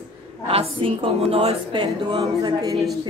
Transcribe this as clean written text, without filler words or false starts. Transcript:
assim como nós perdoamos a quem nos tem.